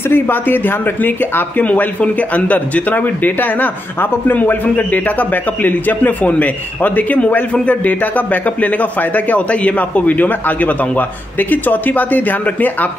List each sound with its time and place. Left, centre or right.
0.1 s speech: left